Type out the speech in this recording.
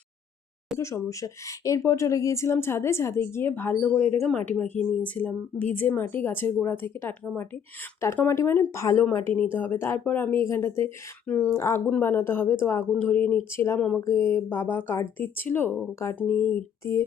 সমস্যা। এরপর চলে গিয়েছিলাম ছাদে। ছাদে গিয়ে ভালো করে এটাকে মাটি মাখিয়ে নিয়েছিলাম, ভিজে মাটি, গাছের গোড়া থেকে টাটকা মাটি। টাটকা মাটি মানে ভালো মাটি নিতে হবে। তারপর আমি এখানটাতে আগুন বানাতে হবে, তো আগুন ধরিয়ে নিচ্ছিলাম। আমাকে বাবা কাঠ দিচ্ছিলো, কাঠ নিয়ে ইট দিয়ে।